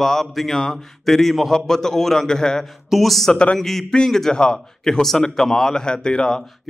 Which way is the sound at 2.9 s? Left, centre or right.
Centre.